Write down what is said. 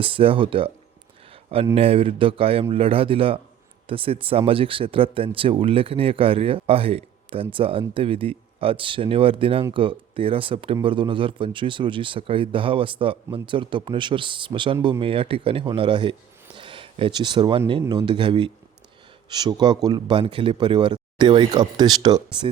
सदस्या होत्या. अन्यायाविरुद्ध कायम लढा दिला, तसेच सामाजिक क्षेत्रात त्यांचे उल्लेखनीय कार्य आहे. त्यांचा अंत्यविधी आज शनिवार दिनांक 13 सप्टेंबर 2025 रोजी सकाळी 10 वाजता मंचर तपनेश्वर स्मशानभूमी या ठिकाणी होणार आहे. याची सर्वांनी नोंद घ्यावी. शोकाकुल बाणखेले परिवार, नातेवाईक, आप्तेष्ट.